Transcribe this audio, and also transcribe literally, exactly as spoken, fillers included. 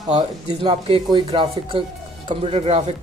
और जिसमें आपके कोई graphic, computer graphic.